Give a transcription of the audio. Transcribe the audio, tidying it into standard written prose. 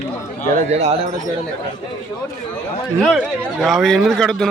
జడ జడ ఆడవాడ జడ లెక్క. 58 కడుగుతున్నా.